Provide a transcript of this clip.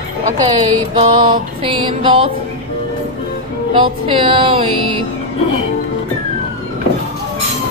Okay, 13, 2, 2.